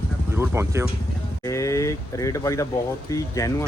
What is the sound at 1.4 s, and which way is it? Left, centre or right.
Speech, centre.